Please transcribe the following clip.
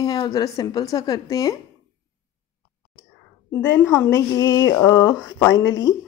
हैं और ज़रा सिंपल सा करते हैं। Then हमने ये फाइनली।